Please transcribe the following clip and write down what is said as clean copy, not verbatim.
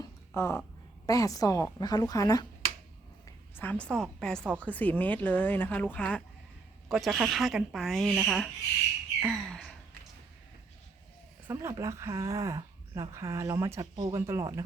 8 ศอกนะคะ ลูกค้านะ3 ศอก8 ศอกคือ 4 เมตรเลยนะคะ ลูกค้า ก็จะค่าๆกันไปนะคะ สำหรับราคาเรามาจัดโปรกันตลอดนะ